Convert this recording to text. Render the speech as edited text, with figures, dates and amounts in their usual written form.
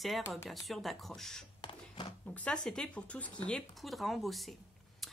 Sert bien sûr d'accroche. Donc ça, c'était pour tout ce qui est poudre à embosser.